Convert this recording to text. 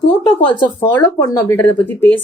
ப்ரோட்டோகால்ஸை follow பண்ணணும் அப்படின்றத பத்தி பேச.